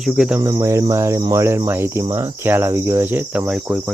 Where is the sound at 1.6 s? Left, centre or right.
Right.